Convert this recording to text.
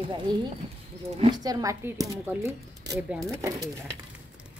ଏହି ଯେଉଁ ମିକ୍ସଚର୍ ମାଟି ମୁଁ କଲି, ଏବେ ଆମେ ପକାଇବା।